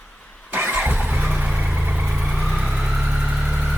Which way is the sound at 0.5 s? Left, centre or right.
Right.